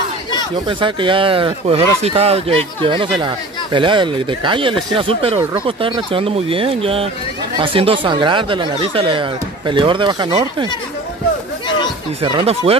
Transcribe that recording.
Yo pensaba que ya, pues ahora sí estaba llevándose la pelea de calle en la esquina azul, pero el rojo está reaccionando muy bien, ya haciendo sangrar de la nariz al peleador de Baja Norte y cerrando fuerte.